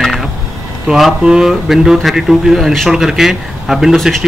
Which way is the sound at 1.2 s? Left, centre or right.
Centre.